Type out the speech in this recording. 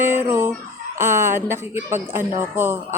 Pero nakikipag ano ko,